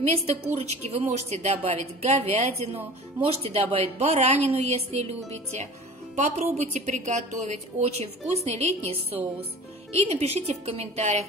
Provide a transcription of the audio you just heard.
Вместо курочки вы можете добавить говядину, можете добавить баранину, если любите. Попробуйте приготовить очень вкусный летний соус. И напишите в комментариях,